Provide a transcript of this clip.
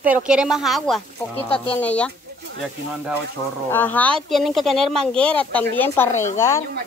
Pero quiere más agua, poquita tiene ya. Y aquí no han dejado chorro. Ajá, tienen que tener manguera también para regar.